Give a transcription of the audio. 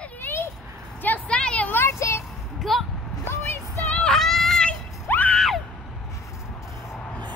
Me, Josiah Martin, going so high! Woo!